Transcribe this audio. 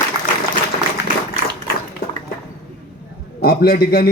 आपल्या ठिकाणी.